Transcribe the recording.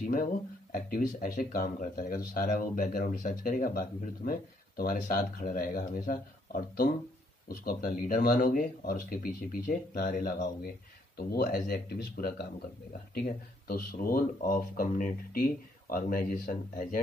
में वो एक्टिविस्ट ऐसे काम करता रहेगा, तो सारा वो बैकग्राउंड रिसर्च करेगा, बाकी फिर तुम्हें तुम्हारे साथ खड़ा रहेगा हमेशा, और तुम उसको अपना लीडर मानोगे और उसके पीछे पीछे नारे लगाओगे, तो वो as a activist पूरा काम कर देगा, ठीक है। तो role of community organisation agent।